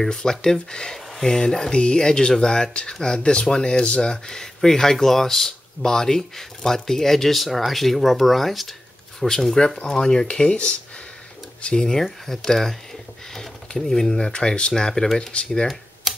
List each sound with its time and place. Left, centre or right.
0.1 s speech: centre
10.2 s speech: left
12.0 s speech: centre
15.7 s computer keyboard: centre